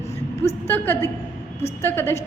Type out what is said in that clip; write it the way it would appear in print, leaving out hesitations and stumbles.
ಪುಸ್ತಕದಷ್ಟು.